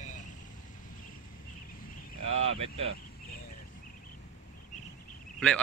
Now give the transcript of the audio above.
Ah, better. Flap.